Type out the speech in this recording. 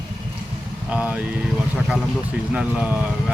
ఈ వర్షాకాలంలో సీజనల్.